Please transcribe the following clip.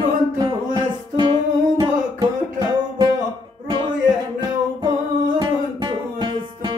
تو از تو ما کتو با روی نوباران تو از تو.